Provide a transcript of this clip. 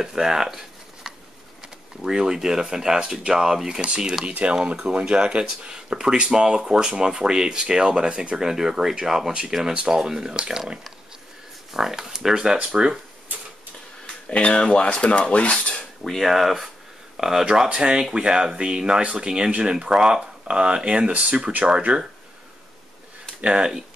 That. Really did a fantastic job. You can see the detail on the cooling jackets. They're pretty small, of course, in 1/48 scale, but I think they're going to do a great job once you get them installed in the nose cowling. All right, there's that sprue. And last but not least, we have a drop tank. We have the nice looking engine and prop, and the supercharger.